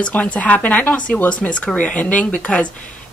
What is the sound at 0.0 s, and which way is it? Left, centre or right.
Speech, left.